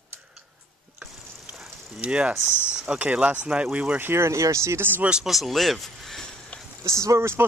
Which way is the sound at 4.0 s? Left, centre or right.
Right.